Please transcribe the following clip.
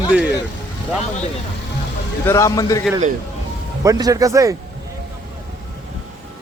मंदिर, राम मंदिर, इथं राम मंदिर केलेलं आहे. बंटी शेट, कसं आहे?